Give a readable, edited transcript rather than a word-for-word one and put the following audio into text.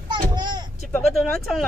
Chỉ bảo cái tôi nói xong.